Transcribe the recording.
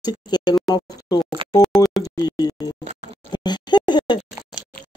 thick enough to hold the.